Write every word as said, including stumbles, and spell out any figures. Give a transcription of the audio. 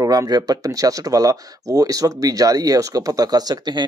Programme जो है पचपन छियासठ वाला, वो इस वक्त भी जारी है, उसका पता कर सकते हैं।